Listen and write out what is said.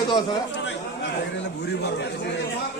তো আছে। ভুড়ি বড়।